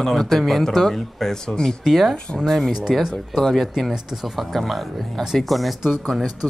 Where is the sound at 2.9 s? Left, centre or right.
Centre.